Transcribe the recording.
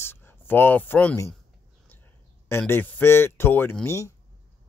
Far from me. And they fared toward me.